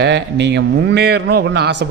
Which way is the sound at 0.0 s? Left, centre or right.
Right.